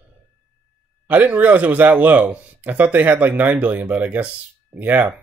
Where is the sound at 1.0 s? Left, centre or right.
Right.